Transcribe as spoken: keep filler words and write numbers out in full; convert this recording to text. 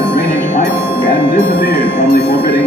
Drainage pipe and disappeared from the forbidding.